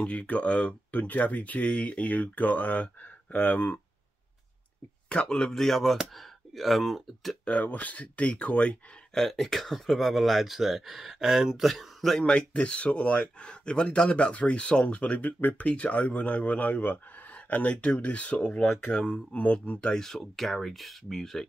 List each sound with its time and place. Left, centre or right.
0.0 s speech: left
5.1 s speech: left
5.5 s speech: centre
7.4 s speech: left
9.1 s speech: centre
11.7 s speech: centre
12.3 s speech: left
15.0 s speech: left
15.6 s speech: left
19.1 s speech: left
19.9 s speech: centre